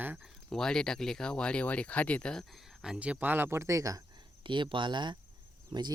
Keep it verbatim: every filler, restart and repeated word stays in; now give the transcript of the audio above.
वाडे टाकले का वाडे वाडे खात येतं आणि जे पाला पडतंय का ते पाला म्हणजे.